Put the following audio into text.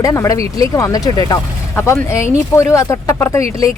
നമ്മുടെ വീട്ടിലേക്ക് വന്നിട്ടുണ്ട് കേട്ടോ. അപ്പം ഇനിയിപ്പോൾ ഒരു തൊട്ടപ്പുറത്തെ വീട്ടിലേക്ക്